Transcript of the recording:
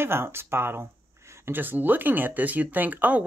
Ounce bottle. And just looking at this, you'd think, oh,